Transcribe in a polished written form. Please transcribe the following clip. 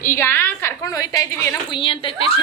ಈಗ ಕರ್ಕೊಂಡು ಹೋಯ್ತಾ ಇದೀವಿ, ಏನೋ ಗುಯ್ಯಿ ಅಂತ ಐತೆ.